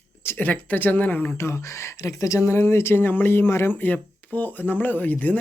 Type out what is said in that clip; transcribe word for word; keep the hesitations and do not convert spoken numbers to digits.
രക്തചന്ദനമാണ് കേട്ടോ. രക്തചന്ദനം എന്ന് വെച്ച് കഴിഞ്ഞാൽ നമ്മൾ ഈ മരം എപ്പോൾ നമ്മൾ ഇത്.